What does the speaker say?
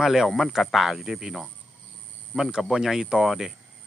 มาแล้วมันก็ตายเด้พี่น้อง มันก็บ่ใหญ่ต่อเด้